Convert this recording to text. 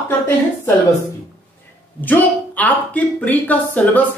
करते हैं सिलेबस की। जो आपकी प्री का सिलेबस।